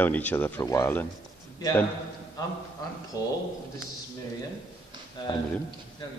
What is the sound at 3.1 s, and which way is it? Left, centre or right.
Speech, centre.